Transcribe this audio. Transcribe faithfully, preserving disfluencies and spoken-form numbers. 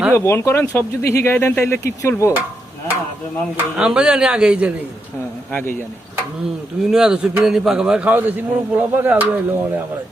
বন করেন, সব যদি হিগাই দেন তাইলে কি চলবো? আমরা জানি, আগেই জানি। হ্যাঁ, আগেই জানি। হুম, তুমি নয় আদর্শ বিরিয়ানি পাকা পাকা খাওয়া দিয়েছি, মোরগ পোলা পাকা আমি এলো আমরা।